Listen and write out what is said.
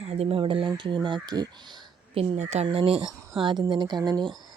ആദ്യമേ അവിടെല്ലാം ക്ലീനാക്കി. പിന്നെ കണ്ണന് ആദ്യം തന്നെ കണ്ണന്.